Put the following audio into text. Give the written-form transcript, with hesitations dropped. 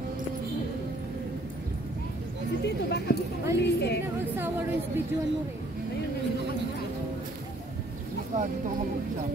Si Tito, baka gusto Ay, na asawa rin, videoan mo rin. Luka, dito ako mag-umpisa.